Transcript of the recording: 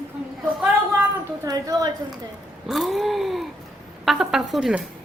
젓가락으로 하면 더 잘 들어갈 텐데. 바삭바삭 소리 나.